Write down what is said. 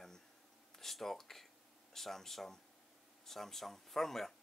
the stock Samsung firmware.